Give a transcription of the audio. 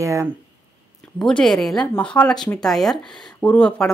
பூஜை அறையில் மகாலட்சுமி தாயார் உருவப்படம்.